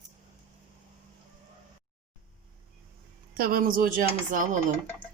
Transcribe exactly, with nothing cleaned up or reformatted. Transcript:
Tavamızı ocağımıza alalım.